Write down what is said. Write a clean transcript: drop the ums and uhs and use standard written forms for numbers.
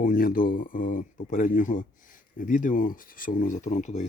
До попереднього відео стосовно затронутої.